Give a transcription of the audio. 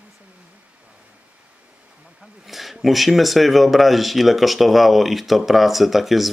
Musimy sobie wyobrazić, ile kosztowało ich to pracy, takie.